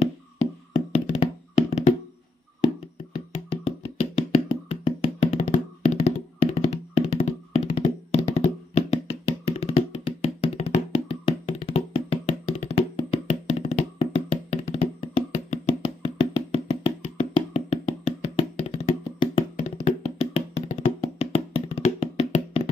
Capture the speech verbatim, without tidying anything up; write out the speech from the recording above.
(no speech)